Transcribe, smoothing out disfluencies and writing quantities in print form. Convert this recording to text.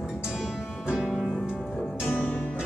(no speech)